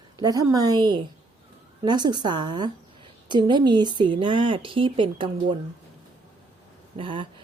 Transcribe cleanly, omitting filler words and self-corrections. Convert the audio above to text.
และทำไมนักศึกษาจึงได้มีสีหน้าที่เป็นกังวลนะคะ?